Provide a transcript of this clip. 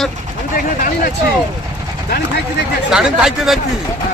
আমি তো এখানে দাঁড়িয়ে আছি, দাঁড়িয়ে থাকতে দেখতে। দাঁড়িয়ে থাকতে থাকতে।